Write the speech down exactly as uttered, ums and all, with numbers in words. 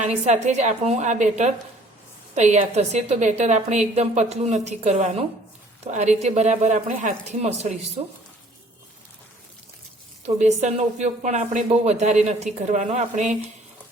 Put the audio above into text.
પાણી સાથે જ આપણું આ બેટર તૈયાર થશે. તો બેટર આપણે એકદમ પતલું નથી કરવાનું. તો આ રીતે બરાબર આપણે હાથથી મસળીશું. તો બેસનનો ઉપયોગ પણ આપણે બહુ વધારે નથી કરવાનો. આપણે.